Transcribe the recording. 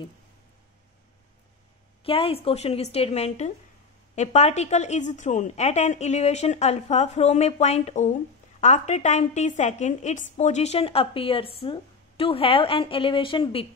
क्या है इस question की statement? A particle is thrown at an elevation alpha from a point O. After time t second, its position appears to have an elevation beta.